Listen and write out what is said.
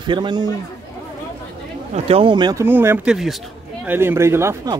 Feira, mas não, até o momento não lembro ter visto. Aí lembrei de lá, falei, ah,